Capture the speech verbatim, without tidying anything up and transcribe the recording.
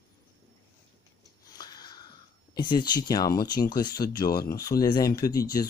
Esercitiamoci in questo giorno sull'esempio di Gesù.